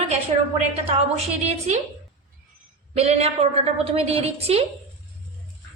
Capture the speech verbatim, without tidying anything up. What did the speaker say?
গ্যাসের ওপরে একটা তাওয়া বসিয়ে দিয়েছি। বেলে নেওয়া পরোটাটা প্রথমে দিয়ে দিচ্ছি।